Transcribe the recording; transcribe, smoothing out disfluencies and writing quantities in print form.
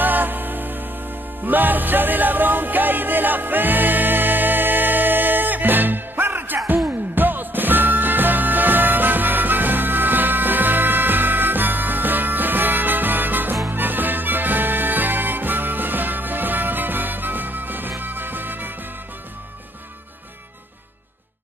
Marcha de la bronca y de la fe. ¡Marcha! 1, 2.